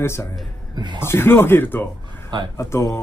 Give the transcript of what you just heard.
でしたね。シュノーケルと、はい。あと、